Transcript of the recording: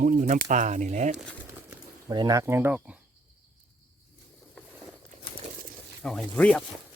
มุนอยู่นำป่านี่แหละ บ่ได้หนักหยังดอก เอาให้เรียบ